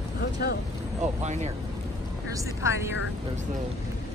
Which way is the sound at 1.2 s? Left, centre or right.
Right.